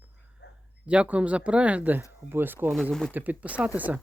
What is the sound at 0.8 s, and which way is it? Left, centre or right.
Speech, right.